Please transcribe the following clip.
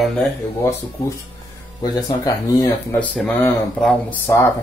Né? Eu gosto, curto, gosto de assar uma carninha final de semana pra almoçar com a